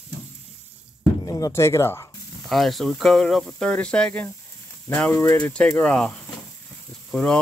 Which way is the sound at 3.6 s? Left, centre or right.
Centre.